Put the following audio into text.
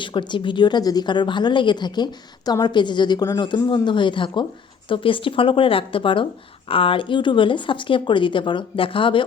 করছি ভিডিওটা যদি কারোর ভালো লেগে থাকে তো আমার পেজে যদি কোনো নতুন বন্ধু হয়ে থাকো তো পেজটি ফলো করে রাখতে পারো, আর ইউটিউব হলে সাবস্ক্রাইব করে দিতে পারো। দেখা হবে।